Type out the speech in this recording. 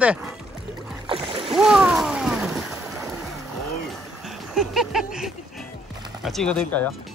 네. 우와. 아, 찍어드릴까요?